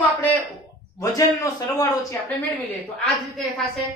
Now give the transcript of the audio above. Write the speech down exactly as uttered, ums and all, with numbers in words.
આપણે વજનનો સરવાળો છે આપણે મેળવી લઈએ તો આ જ રીતે થશે.